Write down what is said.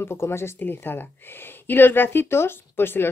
Un poco más estilizada. Y los bracitos, pues se los